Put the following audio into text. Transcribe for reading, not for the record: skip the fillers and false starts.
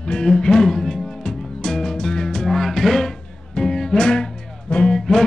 Be true. I took that from.